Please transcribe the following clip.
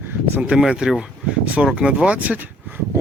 Сантиметрів 40 на 20.